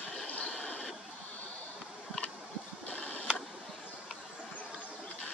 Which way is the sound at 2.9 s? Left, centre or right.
Left.